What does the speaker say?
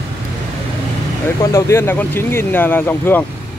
Đấy, con đầu tiên là con 9000 là dòng thường.